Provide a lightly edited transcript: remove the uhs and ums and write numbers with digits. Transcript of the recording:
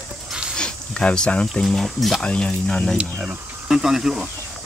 ខែភាសាទិញមកដាក់ឲ្យញ៉ៃណាណី ចង់នេះជ្រក់។